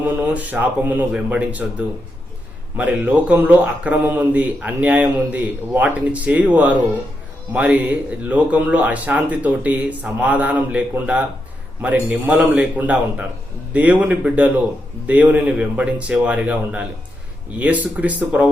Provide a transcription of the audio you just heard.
శాపమును వెంబడించొద్దు. మరి లోకంలో అక్రమం ఉంది, అన్యాయం ఉంది. వాటిని చేయువారు మరి లోకంలో అశాంతితోటి సమాధానం లేకుండా, మరి నిమ్మలం లేకుండా ఉంటారు. దేవుని బిడ్డలు దేవునిని వెంబడించే వారిగా ఉండాలి. యేసుక్రీస్తు ప్రభు.